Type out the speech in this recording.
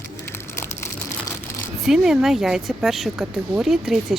Ціни на яйця першої категорії 30.